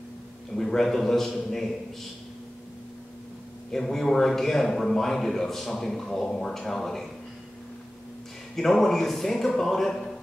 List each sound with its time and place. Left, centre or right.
0.5 s a man's voice: centre
3.7 s a man's voice: centre
8.5 s speech: centre